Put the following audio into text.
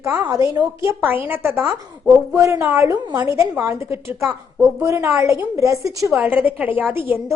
அதை நோக்கிய பயணத்தை தான் ஒவ்வொரு நாளும் மனிதன் வாழ்ந்துகிட்டு இருக்கான். ஒவ்வொரு நாளையும் ரசிச்சு வாழ்றது கிடையாது. எந்த